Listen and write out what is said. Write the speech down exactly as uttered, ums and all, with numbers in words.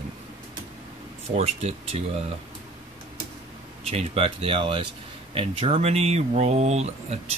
Forced it to uh, change back to the Allies. And Germany rolled a